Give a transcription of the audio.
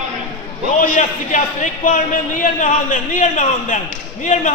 Bra Jessica, sträck på armen, ner med handen, ner med handen, ner med.